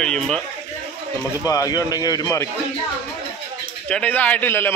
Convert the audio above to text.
കഴിയുമ്പോൾ നമുക്ക് ഭാഗ്യം ഉണ്ടെങ്കിൽ ഒരു മറിക്കും. ചേട്ടാ ഇതായിട്ടില്ലല്ലേ?